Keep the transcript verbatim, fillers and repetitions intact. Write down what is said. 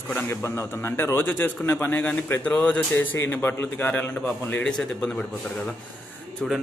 చేసుకోవడానికి ఇబ్బంది అవుతుంది. అంటే రోజు చేసుకునే పనే కానీ ప్రతిరోజు చేసి ఇన్ని బట్టలు ఉతికి ఆరేయాలంటే పాపం లేడీస్ అయితే ఇబ్బంది పడిపోతారు కదా. చూడండి.